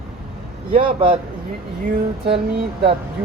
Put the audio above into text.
Yeah, but you tell me that you.